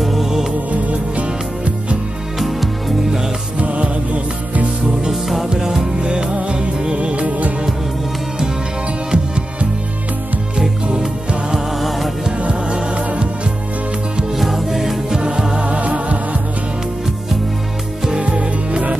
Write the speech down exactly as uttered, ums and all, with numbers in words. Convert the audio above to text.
Unas manos que solo sabrán de amor, que compartan la verdad del